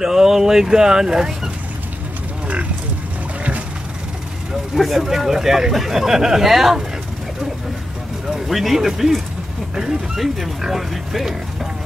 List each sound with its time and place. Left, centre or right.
0.0 s speech: centre
4.7 s speech: centre
8.3 s speech: centre